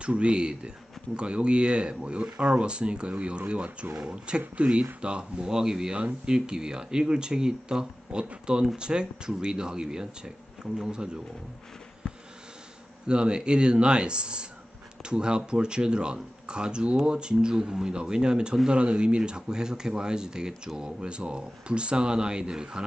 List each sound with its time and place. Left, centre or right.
0.0 s speech: right
13.0 s speech: centre